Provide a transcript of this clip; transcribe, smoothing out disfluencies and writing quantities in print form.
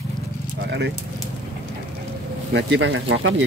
Rồi ăn đi. Nè chim ăn nè, ngọt lắm gì.